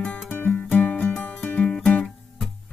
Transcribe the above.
(no speech)